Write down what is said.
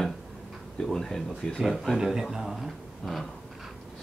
Your own hand. Okay, so I pull the head now.